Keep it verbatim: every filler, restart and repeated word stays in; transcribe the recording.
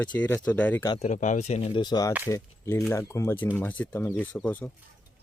પછી એ રસ્તો ડાયરેક્ટ આ તરફ આવે છે. અને દોસ્તો, આ છે લીલા ગુંબજની મસ્જિદ, તમે જોઈ શકો છો.